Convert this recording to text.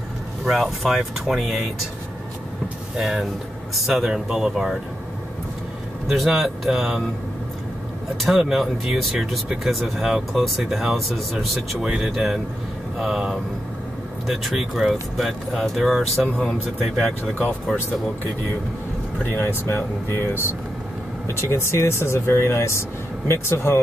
Route 528 and Southern Boulevard. There's not a ton of mountain views here just because of how closely the houses are situated and the tree growth, but there are some homes, if they back to the golf course, that will give you pretty nice mountain views. But you can see this is a very nice mix of homes.